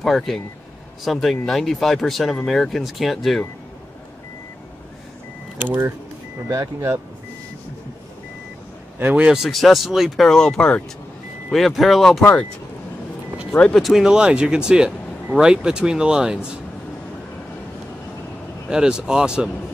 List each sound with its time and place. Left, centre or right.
0.0 s speech: centre
5.6 s speech: right
6.5 s speech: right
9.0 s speech: centre
9.4 s speech: centre
11.5 s speech: centre
13.5 s speech: centre
13.8 s speech: centre
18.7 s speech: centre